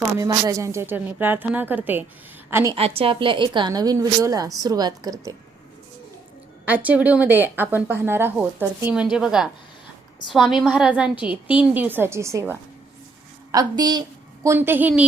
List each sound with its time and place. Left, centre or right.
0.2 s speech: centre
2.7 s a woman's voice: right
6.7 s a woman's voice: centre